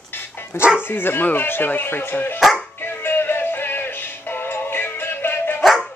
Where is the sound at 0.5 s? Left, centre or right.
Left.